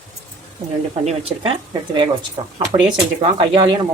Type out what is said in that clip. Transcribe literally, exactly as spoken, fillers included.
ரெண்டு பண்ணி வச்சுருக்கேன். எடுத்து வேக வச்சுக்கலாம். அப்படியே செஞ்சுக்கலாம். கையாலேயே நம்ம.